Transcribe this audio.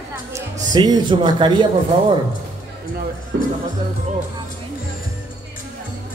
Sí, su mascarilla, por favor.